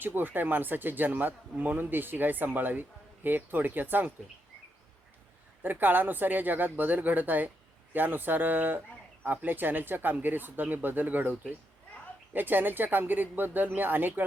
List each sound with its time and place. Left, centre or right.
0.0 s speech: right
5.6 s speech: right